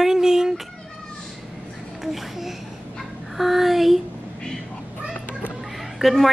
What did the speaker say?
Morning. Hi. Good morning.